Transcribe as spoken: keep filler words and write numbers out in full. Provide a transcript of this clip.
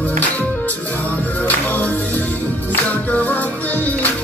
To conquer all things, conquer all things.